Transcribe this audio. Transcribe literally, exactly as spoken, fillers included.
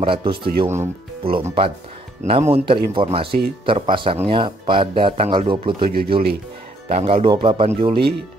ratus tujuh puluh empat. Namun terinformasi terpasangnya pada tanggal dua puluh tujuh Juli. Tanggal dua puluh delapan Juli.